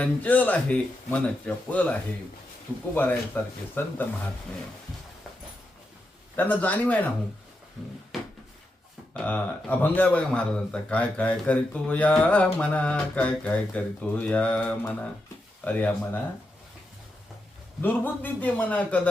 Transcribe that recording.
चंचल आहे, मन चपल आहे. तुकोबारायांसारखे संत महात्मे, त्यांना जाणीव आहे ना हो. अभंग आहे बघा महाराजांचा, काय काय करीतो या मना, काय काय करीतो या मना, अरे या मना दुर्बुद्धी ते मना कदा.